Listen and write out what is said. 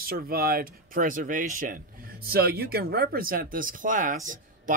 Survived preservation. So you can represent this class by